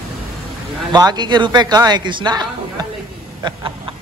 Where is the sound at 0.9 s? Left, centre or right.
Centre.